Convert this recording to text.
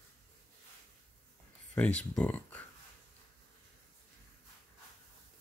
Facebook.